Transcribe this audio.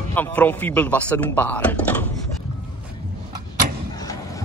Mám front feeble 27 bar.